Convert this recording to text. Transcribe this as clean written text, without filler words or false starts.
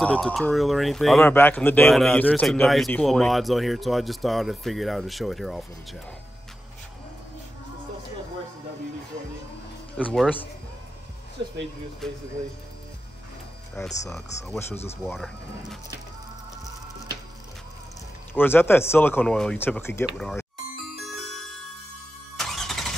A tutorial or anything. I remember back in the day when they used to take there's some nice cool mods on here, so I just thought I'd figure it out and show it here off on the channel. This stuff smells worse than WD-40. It's worse? It's just vape juice, basically. That sucks. I wish it was just water. Or is that that silicone oil you typically get with R?